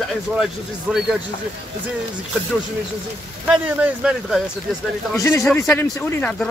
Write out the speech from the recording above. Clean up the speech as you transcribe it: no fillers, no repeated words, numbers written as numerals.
Ɛin Zura, ijjen zi Zzriga, ijjen zi Qedducen, ijjen zi mani d ɣa yas, ad yas danita. Ijjen risala i lmes'ulin, Ɛebd.